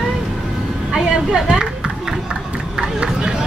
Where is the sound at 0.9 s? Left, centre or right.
Centre.